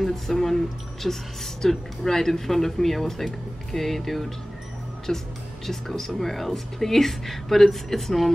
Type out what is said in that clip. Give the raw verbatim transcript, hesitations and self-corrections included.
That someone just stood right in front of me, I was like, okay, dude, just just go somewhere else, please. But it's it's normal.